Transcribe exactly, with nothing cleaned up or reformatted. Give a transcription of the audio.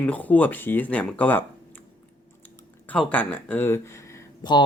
คู่กับชีสเนี่ยมันก็แบบ เข้ากันอ่ะ เออ พอ